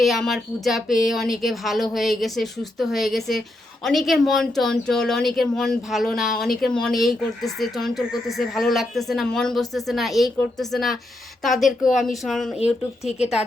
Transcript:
আমার পূজা পেয়ে অনেকে ভালো হয়ে গেছে, সুস্থ হয়ে গেছে। অনেকের মন চঞ্চল, অনেকের মন ভালো না, অনেকের মন এই করতেছে, চঞ্চল করতেছে, ভালো লাগতেছে না, মন বসতেছে না, এই করতেছে না, তাদেরকেও আমি ইউটিউব থেকে।